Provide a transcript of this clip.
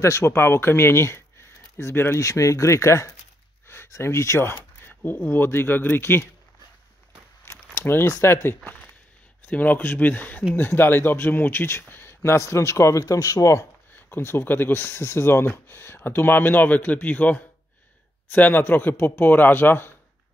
Też łapało kamieni. Zbieraliśmy grykę. Sami widzicie, o, łodyga gryki. No niestety, w tym roku, żeby dalej dobrze mucić, na strączkowych tam szło końcówka tego sezonu. A tu mamy nowe klepicho. Cena trochę poraża.